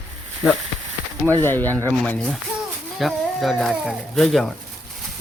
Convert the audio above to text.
જો, મજા આવી આને રમવાની. જો જો, દાંત કાઢે, જોઈ જાઓ.